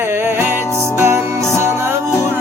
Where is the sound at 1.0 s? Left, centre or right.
Right.